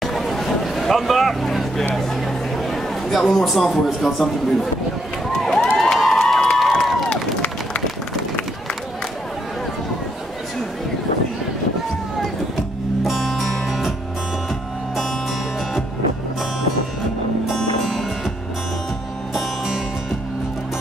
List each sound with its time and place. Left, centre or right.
0.0 s vehicle: centre
2.5 s a man's voice: centre
5.3 s run: centre
5.8 s cheering: centre
6.4 s crowd: centre
7.1 s run: left
13.0 s music: centre
17.6 s music: centre
19.3 s music: centre